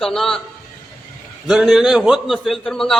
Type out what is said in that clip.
असताना जर निर्णय होत नसेल तर मग.